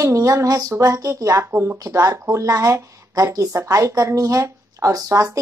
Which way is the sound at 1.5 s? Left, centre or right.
Right.